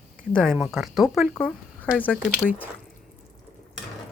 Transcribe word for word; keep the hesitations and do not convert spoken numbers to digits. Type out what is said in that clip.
Кидаємо картопельку, хай закипить.